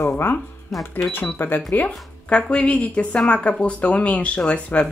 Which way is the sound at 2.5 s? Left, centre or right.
Centre.